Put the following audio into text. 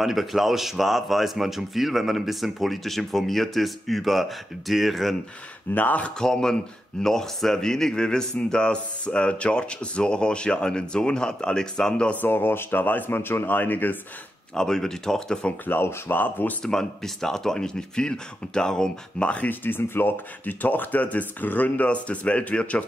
Über Klaus Schwab weiß man schon viel, wenn man ein bisschen politisch informiert ist, über deren Nachkommen noch sehr wenig. Wir wissen, dass George Soros ja einen Sohn hat, Alexander Soros, da weiß man schon einiges. Aber über die Tochter von Klaus Schwab wusste man bis dato eigentlich nicht viel und darum mache ich diesen Vlog. Die Tochter des Gründers des Weltwirtschaftsforums.